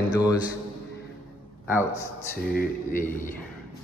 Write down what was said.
Doors out to the